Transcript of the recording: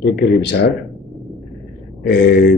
Hay que revisar.